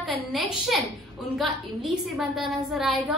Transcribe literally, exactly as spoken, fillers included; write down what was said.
Connection उनका इमली से बनता नजर आएगा।